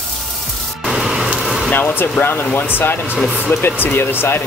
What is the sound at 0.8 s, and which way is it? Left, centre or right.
Music, centre.